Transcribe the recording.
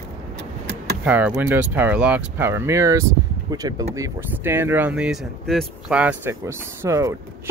Power windows, power locks, power mirrors, which I believe were standard on these, and this plastic was so